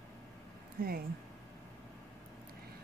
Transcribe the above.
Hey.